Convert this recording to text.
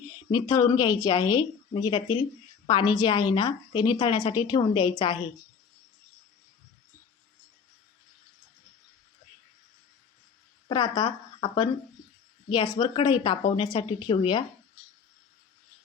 निथळून घ्यायची आहे, म्हणजे त्यातील पाणी जे आहे ना ते निथळण्यासाठी ठेवून द्यायचं आहे. तर आता आपण गॅसवर कढई तापवण्यासाठी ठेवूया.